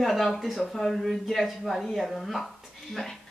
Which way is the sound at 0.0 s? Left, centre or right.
Centre.